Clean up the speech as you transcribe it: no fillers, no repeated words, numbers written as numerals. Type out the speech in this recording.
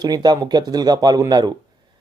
సునీత ముఖ్య అతిథులుగా పాల్గొన్నారు.